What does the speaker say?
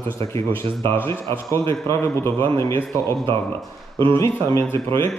Coś takiego się zdarzyć, aczkolwiek w prawie budowlanym jest to od dawna. Różnica między projektem